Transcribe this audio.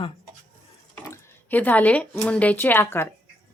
हे झाले मुंड्याचे आकार.